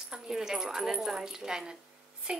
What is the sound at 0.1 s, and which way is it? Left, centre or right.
A woman's voice, centre.